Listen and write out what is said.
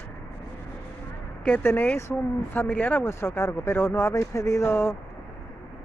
Que tenéis un familiar a vuestro cargo, pero no habéis pedido.